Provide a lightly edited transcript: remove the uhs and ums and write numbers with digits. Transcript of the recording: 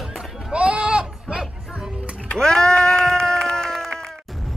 Ouais.